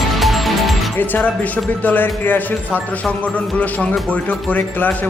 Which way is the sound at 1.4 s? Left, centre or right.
Left.